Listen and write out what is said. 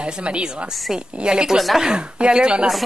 Ese marido, ¿ah? Sí, ya le puso. Ya le puso.